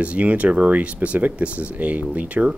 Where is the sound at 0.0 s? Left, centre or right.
Right.